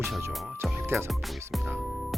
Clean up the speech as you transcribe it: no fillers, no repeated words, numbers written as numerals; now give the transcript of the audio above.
무시하죠. 자, 확대해서 한번 보겠습니다.